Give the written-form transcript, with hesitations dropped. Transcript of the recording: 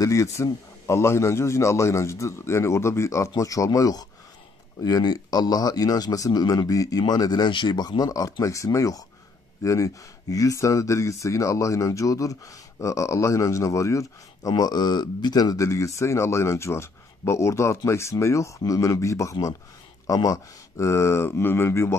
Deli gitsin Allah inancı yine Allah inancıdır. Yani orada bir artma çoğalma yok. Yani Allah'a inanç mesela mümin bir iman edilen şey bakımından artma eksilme yok. Yani 100 tane de deli gitse yine Allah inancı odur. Allah inancına varıyor. Ama bir tane de deli gitse yine Allah inancı var. Bak orada artma eksilme yok mümin bihi bakımından. Ama mümin bihi.